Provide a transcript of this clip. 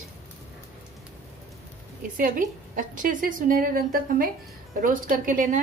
इसे अभी अच्छे से सुनहरे रंग तक हमें रोस्ट करके लेना है।